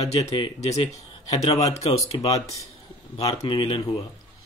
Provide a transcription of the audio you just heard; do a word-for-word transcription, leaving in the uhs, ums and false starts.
राज्य थे, जैसे हैदराबाद का उसके बाद भारत में मिलन हुआ।